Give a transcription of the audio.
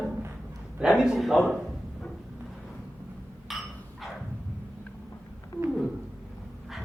Ramiz, louder.